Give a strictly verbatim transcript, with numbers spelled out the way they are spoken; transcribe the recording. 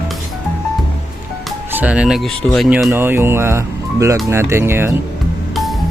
Sana nagustuhan nyo, no, yung uh, vlog natin ngayon.